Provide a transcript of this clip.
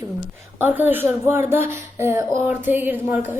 Arkadaşlar bu arada o ortaya girdim arkadaşlar.